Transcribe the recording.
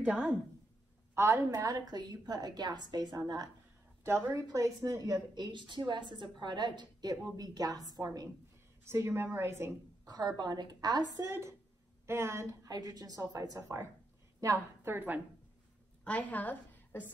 Done. Automatically, you put a gas phase on that. Double replacement, you have H2S as a product, it will be gas forming. So you're memorizing carbonic acid and hydrogen sulfide so far. Now, third one. I have a